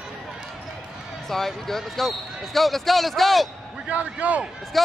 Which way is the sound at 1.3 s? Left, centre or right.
Centre.